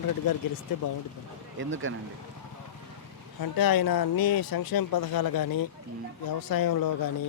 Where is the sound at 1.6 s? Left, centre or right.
Right.